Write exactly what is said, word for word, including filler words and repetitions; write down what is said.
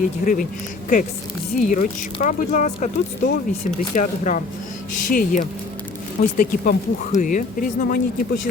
Гривень. Кекс "Зірочка", будь ласка, тут сто вісімдесят грам. Ще є ось такі пампухи різноманітні по.